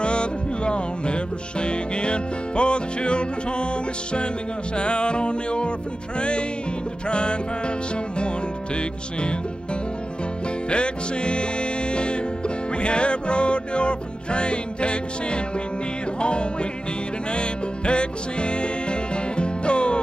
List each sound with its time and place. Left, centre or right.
0.0 s music: left
4.7 s music: left
10.7 s music: left